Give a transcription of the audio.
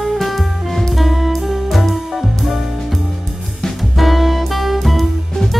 (no speech)